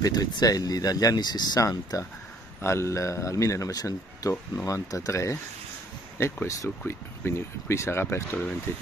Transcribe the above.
Petrizzelli dagli anni 60 al 1993 è questo qui, quindi qui sarà aperto ovviamente.